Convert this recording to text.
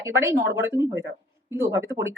একেবারেই নড়বড়ে তুমি হয়ে যাও। কিন্তু ওভাবে তো পরীক্ষা।